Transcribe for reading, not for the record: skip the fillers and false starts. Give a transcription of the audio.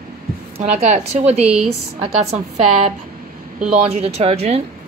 And I got two of these. I got some Fab laundry detergent.